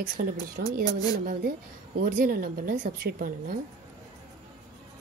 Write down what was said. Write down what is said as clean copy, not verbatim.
X கண்டுபிடிச்சிட்டோம். இதை வந்து நம்ம வந்து ஒரிஜினல் நம்பரில் சப்ஸ்டியூட் பண்ணலாம்.